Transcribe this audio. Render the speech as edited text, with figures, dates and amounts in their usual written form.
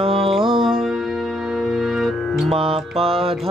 মা পা।